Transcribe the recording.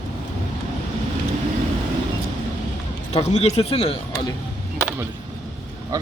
Takımı göstersene Ali. Mustafa Ali.